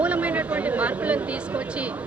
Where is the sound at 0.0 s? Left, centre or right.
Centre.